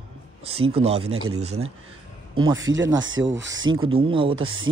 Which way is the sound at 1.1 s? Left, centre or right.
Right.